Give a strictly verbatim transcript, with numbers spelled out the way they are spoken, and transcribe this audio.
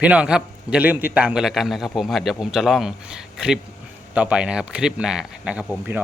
พี่น้องครับอย่าลืมติดตามกันละกันนะครับผมเดี๋ยวผมจะล่องคลิปต่อไปนะครับ คลิปหน้านะครับผมพี่น้อง